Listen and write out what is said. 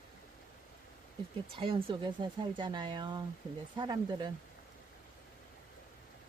이렇게 자연 속에서 살잖아요. 근데 사람들은